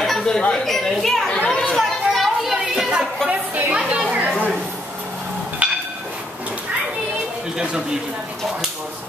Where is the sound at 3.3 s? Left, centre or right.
Right.